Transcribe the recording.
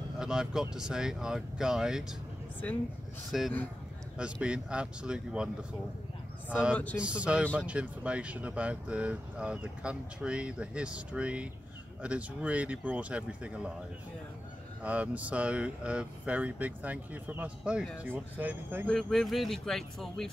And I've got to say our guide, Sin, has been absolutely wonderful. So much information. So much information about the country, the history, and it's really brought everything alive. Yeah. So a very big thank you from us both. Yes. Do you want to say anything? We're really grateful. We've